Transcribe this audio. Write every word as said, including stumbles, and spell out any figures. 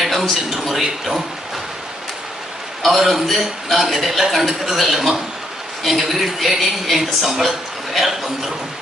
இடம் சென்று முறையிட்டோம். அவர் வந்து, நாங்கள் இதெல்லாம் கண்டுக்கிறது இல்லைம்மா, எங்கள் வீடு தேடி எங்கள் சம்பளத்துக்கு வேலை வந்துடும்.